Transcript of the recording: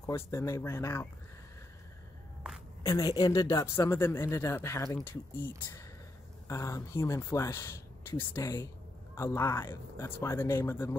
Course, then they ran out. And they ended up, some of them ended up having to eat human flesh to stay alive. That's why the name of the